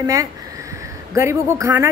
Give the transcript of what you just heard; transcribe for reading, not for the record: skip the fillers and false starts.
मैं गरीबों को खाना।